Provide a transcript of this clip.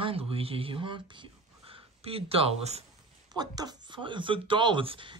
Luigi, you want be dollars. What the fuck is the dollars?